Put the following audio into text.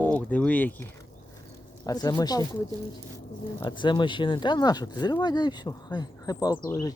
Ох, диви які. А це ми ще. Палку витягнути. А це ми ще не. Та на що ти зривай, да і все. Хай палка лежить.